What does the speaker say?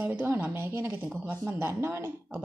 බෙදුවම 9 කියන එක ඉතින් කොහොමත් මං දන්නවනේ. ඔබ.